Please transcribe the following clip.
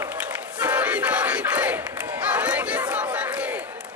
Solidarité avec les sans-papiers.